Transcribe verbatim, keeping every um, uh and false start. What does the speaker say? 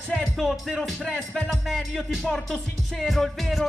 Accetto, zero stress, bella man, io ti porto sincero, il vero.